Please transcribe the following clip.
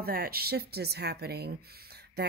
That shift is happening, that